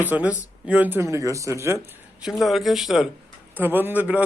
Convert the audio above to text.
Yöntemini göstereceğim. Şimdi arkadaşlar, tabanını biraz